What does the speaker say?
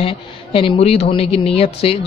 हैं, यानी मुरीद होने की नीयत से।